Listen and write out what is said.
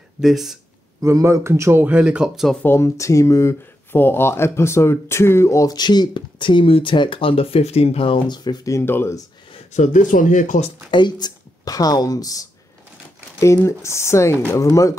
This remote control helicopter from Temu for our episode 2 of cheap Temu tech under £15, $15. So this one here cost £8. Insane. A remote